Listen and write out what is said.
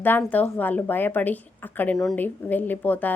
దాంతో వాళ్ళు భయపడి అక్కడి నుండి వెళ్ళిపోతారు.